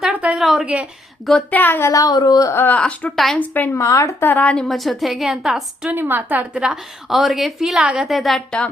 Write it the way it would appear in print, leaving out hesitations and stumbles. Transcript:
ಮಾತಾಡ್ತಾ ಇದ್ರೆ ಅವ್ರಿಗೆ ಗೊತ್ತೇ ಆಗಲ್ಲ ಅವರು ಅಷ್ಟು ಟೈಮ್ ಸ್ಪೆಂಡ್ ಮಾಡ್ತಾರಾ ನಿಮ್ಮ ಜೊತೆಗೆ ಅಂತ. ಅಷ್ಟು ನೀವು ಮಾತಾಡ್ತೀರಾ, ಅವ್ರಿಗೆ ಫೀಲ್ ಆಗತ್ತೆ ದಟ್.